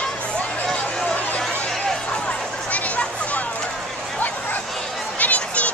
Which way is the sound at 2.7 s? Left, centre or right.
Left.